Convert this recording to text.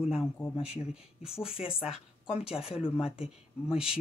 Là encore, ma chérie. Il faut faire ça comme tu as fait le matin, ma chérie.